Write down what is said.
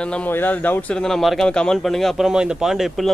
நம்ம ஏதாவது டவுட்ஸ் இருந்தால் மறக்காம கமெண்ட் பண்ணுங்க. அப்புறமா இந்த பாண்டை எப்படிலாம்